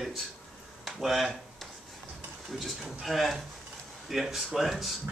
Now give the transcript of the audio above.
Where we just compare the x squareds.